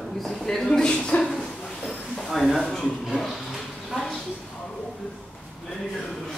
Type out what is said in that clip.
Yüzüklerim düştü. Aynen bu şekilde.